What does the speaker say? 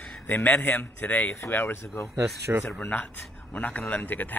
They met him today, a few hours ago. That's true. They said, we're not going to let him take a taxi.